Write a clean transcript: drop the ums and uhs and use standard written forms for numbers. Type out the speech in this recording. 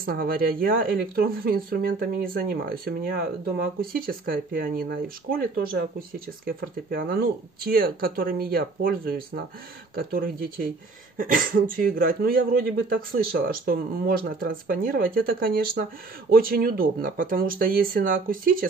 Говоря, я электронными инструментами не занимаюсь. У меня дома акустическое пианино, и в школе тоже акустическое фортепиано. Ну, те, которыми я пользуюсь, на которых детей учу играть. Ну, я вроде бы так слышала, что можно транспонировать. Это, конечно, очень удобно, потому что если на акустическом